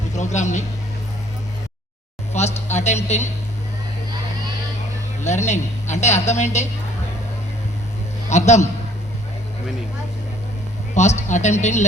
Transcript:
ఈ ప్రోగ్రామ్ని. First attempt in learning అంటే అర్థం ఏంటి? అర్థం? First attempt in.